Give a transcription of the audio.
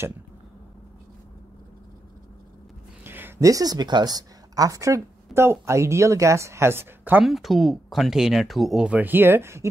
This is because after the ideal gas has come to container 2 over here, it